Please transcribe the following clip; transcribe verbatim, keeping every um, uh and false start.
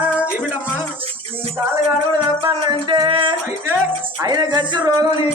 ఏమిటమ్మా? నీ కాళ్ళు కడుగుడు తప్పాలంటే అయితే ఆయన గచ్చి రోగం.